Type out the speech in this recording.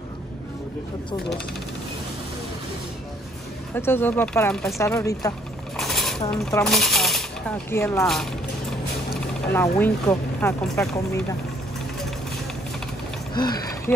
Estos dos. Estos dos va para empezar ahorita. Entramos aquí en la Winco a comprar comida.